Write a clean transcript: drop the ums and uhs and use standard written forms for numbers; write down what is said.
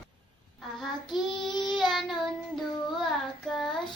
আহা কি আনন্দ আকাশ।